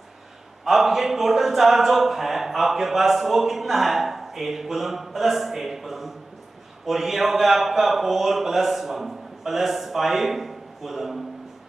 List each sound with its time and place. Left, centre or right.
0.7 s speech: centre